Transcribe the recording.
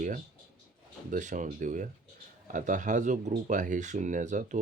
दशांश देऊया. आता हा जो ग्रुप आहे शून्याचा तो.